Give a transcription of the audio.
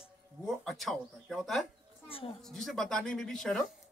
वो अच्छा होता है। क्या होता है? जिसे बताने में भी शर्म।